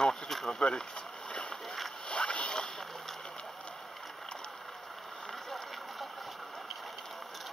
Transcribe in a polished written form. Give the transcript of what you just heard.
Non, je m'en bats les.